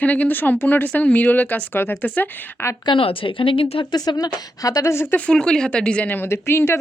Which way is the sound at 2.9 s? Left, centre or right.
Left.